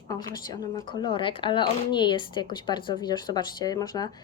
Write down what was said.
O, zobaczcie, ona ma kolorek, ale on nie jest jakoś bardzo widoczny. Zobaczcie, można.